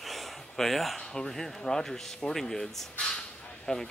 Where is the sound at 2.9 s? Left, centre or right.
Centre.